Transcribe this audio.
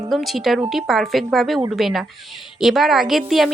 একদম ছিটা রুটি পারফেক্টভাবে উঠবে না। এবার আগের দিয়ে আমি।